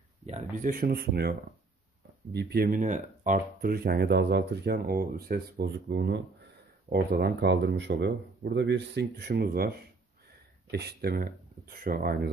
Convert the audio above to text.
Yani bize şunu sunuyor. BPM'ini arttırırken ya da azaltırken o ses bozukluğunu ortadan kaldırmış oluyor. Burada bir sync tuşumuz var. Eşitleme tuşu aynı.